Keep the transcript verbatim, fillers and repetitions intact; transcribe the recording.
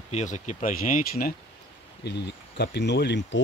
Limpeza aqui pra gente, né? Ele capinou, limpou.